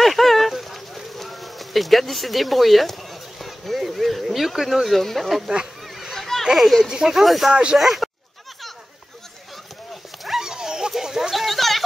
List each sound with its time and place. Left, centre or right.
0.0 s a sound: centre
4.8 s speech: centre
6.1 s children playing: centre
6.4 s a child's voice: centre
6.9 s speech: right
7.2 s speech: centre
10.4 s dog: right
11.0 s a sound: centre
11.3 s a sound: centre